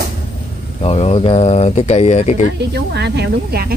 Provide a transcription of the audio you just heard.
Rồi cái cây Chú theo đúng ra cái.